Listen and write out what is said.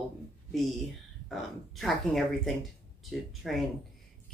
Be tracking everything to try and